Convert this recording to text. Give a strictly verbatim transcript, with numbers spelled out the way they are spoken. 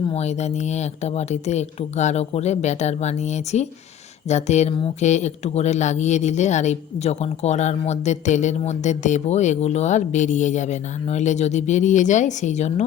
ময়দা নিয়ে একটা বাটিতে একটু গাঢ় করে ব্যাটার বানিয়েছি, যাতে এর মুখে একটু করে লাগিয়ে দিলে আর এই যখন কড়ার মধ্যে তেলের মধ্যে দেবো এগুলো আর বেরিয়ে যাবে না, নইলে যদি বেরিয়ে যায় সেই জন্য।